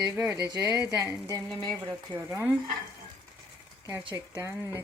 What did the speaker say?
Böylece demlemeye bırakıyorum. Gerçekten.